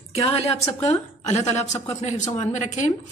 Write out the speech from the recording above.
क्या हाल है आप सबका? अल्लाह ताला आप सबको अपने हिफ्ज़ व अमान में रखे।